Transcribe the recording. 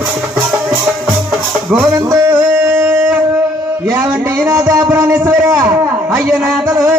గోవిందు ఏమండి నాథ ప్రాణేశ్వర అయ్య నాథలు.